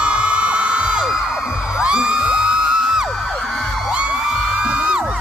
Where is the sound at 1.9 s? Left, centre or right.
Centre.